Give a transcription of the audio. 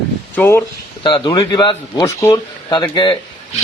চোর, তারা দুর্নীতিবাজ, ঘুষখোর, তাদেরকে।